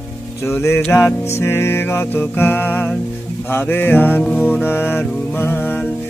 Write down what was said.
চলে যাচ্ছে গতকাল, ভাবে আনমনা রুমাল।